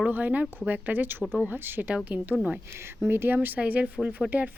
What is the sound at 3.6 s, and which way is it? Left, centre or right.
Speech, right.